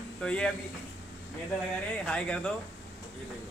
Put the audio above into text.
तो ये अभी मैदा लगा रहे हैं, हाय कर दो। ये देखो।